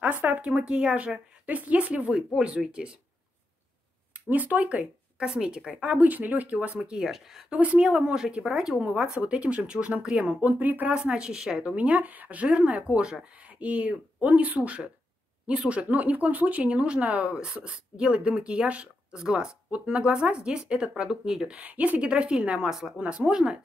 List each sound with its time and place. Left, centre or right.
0.0 s speech: right
4.3 s speech: right
7.1 s speech: centre
7.5 s speech: right
10.5 s speech: right
11.0 s speech: centre
11.7 s speech: right
21.5 s speech: right